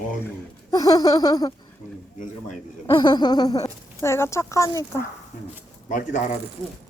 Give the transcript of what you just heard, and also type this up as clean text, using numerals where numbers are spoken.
어휴. 연세가 많이 드셨네. 내가 착하니까. 말귀 다 알아듣고.